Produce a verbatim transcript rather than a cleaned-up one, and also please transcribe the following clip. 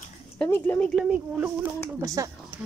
Lamig, lamig, lamig. Ulo, ulo, ulo. Basa.